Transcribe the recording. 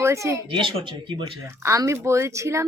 বলছি। জিজ্ঞেস করছো কি বলছো? আমি বলছিলাম।